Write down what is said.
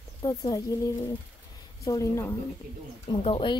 Tôi giờ gì đi rồi đi nó mình cậu ấy.